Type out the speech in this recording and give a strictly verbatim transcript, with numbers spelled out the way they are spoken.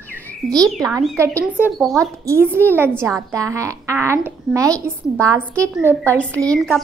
ये plant cutting से बहुत ईजिली लग जाता है। एंड मैं इस बास्केट में पर्सलेन का।